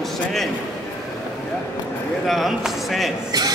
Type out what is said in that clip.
Same. Yeah, Gedan same.